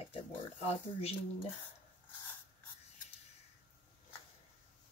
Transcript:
Like the word aubergine.